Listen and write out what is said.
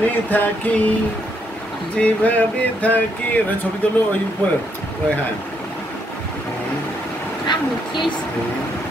থাকি যেভাবে থাকি, ছবি তোলো ওই উপরে, ওই হ্যাঁ। আমি কি?